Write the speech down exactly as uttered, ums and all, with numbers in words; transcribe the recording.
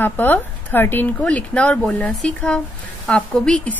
पर थर्टीन को लिखना और बोलना सीखा। आपको भी इस।